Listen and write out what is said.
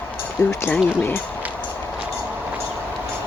Utlandet med.